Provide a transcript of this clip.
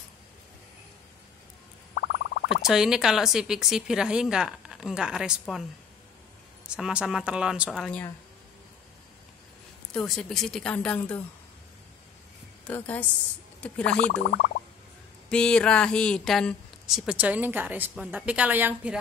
Bejo ini kalau si Pixie birahi nggak respon. Sama-sama telon soalnya. Tuh si Pixie di kandang tuh. Tuh guys, itu birahi tuh. Birahi, dan si Bejo ini nggak respon. Tapi kalau yang birahi